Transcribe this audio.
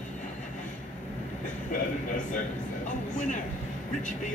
Under no circumstances. A winner! Rich.